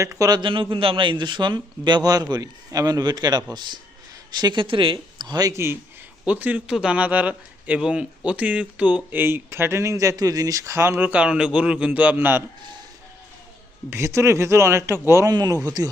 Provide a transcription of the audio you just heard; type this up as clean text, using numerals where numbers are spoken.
করার জন্য কিন্তু আমরা ইঞ্জেকশন ব্যবহার করি অ্যামাইনোভেট ক্যাটাফস। সেক্ষেত্রে হয় কি, অতিরিক্ত দানাদার এবং অতিরিক্ত এই ফ্যাটেনিং জাতীয় জিনিস খাওয়ানোর কারণে গরুর কিন্তু আপনার ভেতরে ভেতরে অনেকটা গরম অনুভূতি।